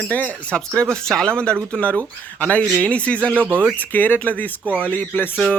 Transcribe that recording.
అంటే సబ్స్క్రైబర్స్ చాలామంది అడుగుతున్నారు, అన్న ఈ రైనీ సీజన్లో బర్డ్స్ కేర్ ఎట్లా తీసుకోవాలి, ప్లస్